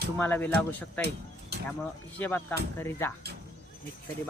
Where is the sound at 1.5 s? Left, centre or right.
Right.